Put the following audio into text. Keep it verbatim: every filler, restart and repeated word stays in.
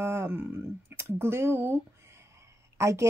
Um, glue, I get.